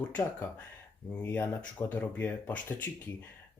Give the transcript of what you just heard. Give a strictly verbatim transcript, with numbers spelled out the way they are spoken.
Kurczaka. Ja na przykład robię paszteciki.